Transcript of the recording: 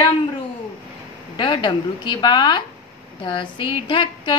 डमरू। ड डमरू के बाद ढ से ढक्कन।